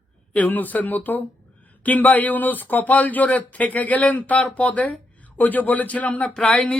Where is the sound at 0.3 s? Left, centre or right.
Left.